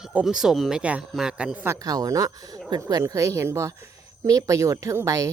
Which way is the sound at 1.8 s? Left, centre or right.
Right.